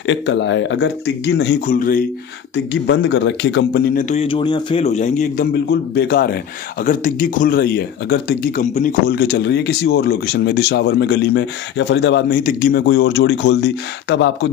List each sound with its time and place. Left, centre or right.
0.0 s speech: left
2.5 s speech: left
5.5 s speech: left